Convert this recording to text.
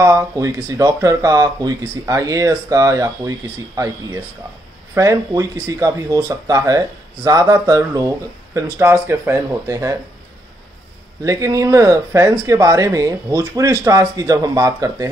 कोई किसी डॉक्टर का, कोई किसी आईएएस का या कोई किसी आईपीएस का। फैन कोई किसी का भी हो सकता है। ज़्यादातर लोग फिल्म स्टार्स के फैन होते हैं। लेकिन इन फैंस के बारे में भोजपुरी स्टार्स की जब हम बात करते